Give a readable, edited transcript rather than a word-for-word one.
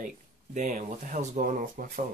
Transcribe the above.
Like, damn, what the hell's going on with my phone?